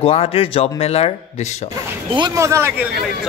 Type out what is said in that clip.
গুৱাহাটীৰ জব মেলাৰ দৃশ্য। বহুত মজা লাগিল।